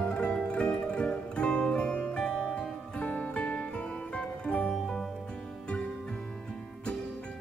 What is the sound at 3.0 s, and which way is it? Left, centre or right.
Music, left.